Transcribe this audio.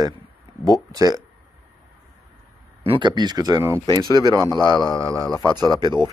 Boh, cioè, non capisco, cioè, non penso di avere la faccia da pedofilo.